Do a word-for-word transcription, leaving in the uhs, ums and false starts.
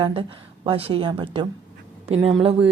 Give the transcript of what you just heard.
Wash ചെയ്യാൻ പറ്റും. പിന്നെ നമ്മൾ.